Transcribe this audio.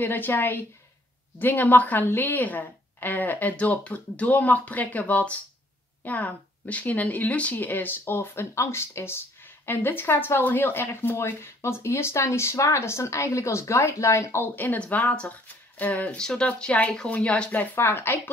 Dat jij dingen mag gaan leren. Het door mag prikken wat, ja, misschien een illusie is of een angst is. En dit gaat wel heel erg mooi, want hier staan die zwaarden staan eigenlijk als guideline al in het water. Zodat jij gewoon juist blijft varen. Eigenlijk.